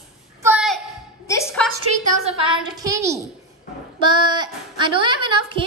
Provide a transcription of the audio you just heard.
But this costs 3,500 candy. But I don't have enough candy.